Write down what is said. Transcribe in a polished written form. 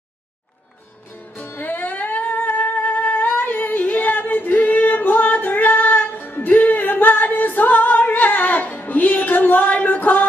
Jemi dy motra, dy malësore, i këllojmë.